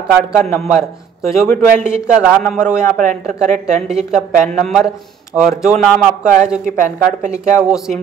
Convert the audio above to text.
Card का number, तो जो भी 12 डिजिट का आधार नंबर हो यहाँ पर एंटर करें, 10 डिजिट का पैन नंबर और जो नाम आपका है जो कि पैन कार्ड पे लिखा है वो सेम।